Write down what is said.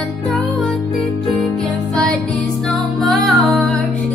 Throw out the key, can't fight this no more.